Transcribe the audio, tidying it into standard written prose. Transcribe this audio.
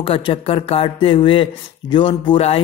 का चक्कर काटते हुए जौनपुर आई।